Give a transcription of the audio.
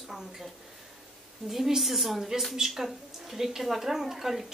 Англия. Демисезон, вес мешка 3 килограмма, ткали.